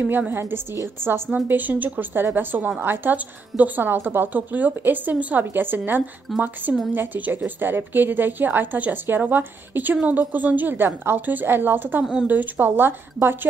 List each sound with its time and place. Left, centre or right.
0.3 s a woman's voice: right
6.3 s speech: centre
6.9 s a woman's voice: right
12.0 s speech: centre
12.3 s a woman's voice: right